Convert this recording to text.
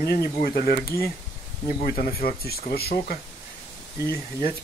У меня не будет аллергии, не будет анафилактического шока. И я